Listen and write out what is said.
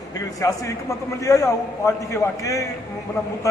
هڪڙي سياسي حڪمت عملي آهي يا هو پارٽي کي واقعي معنيٰ.